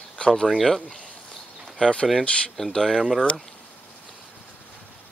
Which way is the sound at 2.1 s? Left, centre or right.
Centre.